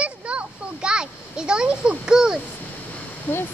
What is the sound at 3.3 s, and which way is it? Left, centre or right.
Speech, left.